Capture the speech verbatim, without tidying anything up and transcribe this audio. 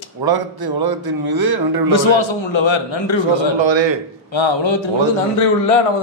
உலகத்தின் உலகத்தின் மீது நன்றி உள்ளவரே, விசுவாசம் உள்ளவர், நன்றி விசுவாசம் உள்ளவர். உள்ளவரே, ஆ, உலகத்தின் மீது நன்றி உள்ள நமது.